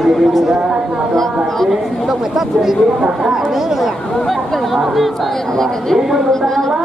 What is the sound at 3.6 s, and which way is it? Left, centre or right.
Speech, centre.